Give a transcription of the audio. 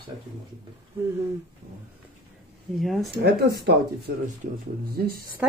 Всякий может быть. Угу. Ясно. Это статица растет вот здесь.